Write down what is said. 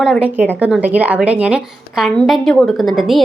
അവിടെ കിടക്കുന്നുണ്ടെങ്കിൽ അവിടെ ഞാൻ കണ്ടന്റ് കൊടുക്കുന്നുണ്ട്. നീ.